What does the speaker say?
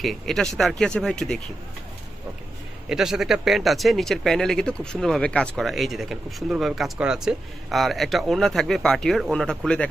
ওকে, এটার সাথে আর কি আছে ভাই একটু দেখি। ওকে, এটার সাথে একটা প্যান্ট আছে, নিচের প্যানেলে কিন্তু খুব সুন্দরভাবে কাজ করা। এই যে দেখেন খুব সুন্দরভাবে কাজ করা আছে। আর একটা ওড়না থাকবে পার্টিওয়ার, ওড়নাটা খুলে দেখা।